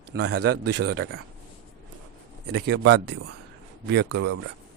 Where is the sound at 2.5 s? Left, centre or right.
Right.